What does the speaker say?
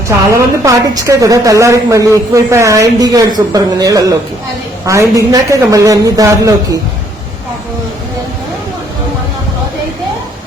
చాలా మంది పాటించకే కదా తెల్లారికి మళ్ళీ ఎక్కువైపోయి ఆయన దిగాడు శుభ్రంగా నీళ్ళల్లోకి. ఆయన దిగినాకే మళ్ళీ అన్ని దారిలోకి. పాపం నిన్న మొన్న ఒక రోజు అయితే.